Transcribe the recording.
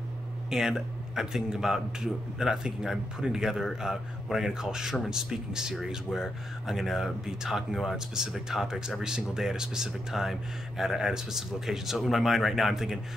And I'm thinking about, not thinking, I'm putting together what I'm going to call Sherman Speaking Series, where I'm going to be talking about specific topics every single day at a specific time at a specific location. So in my mind right now, I'm thinking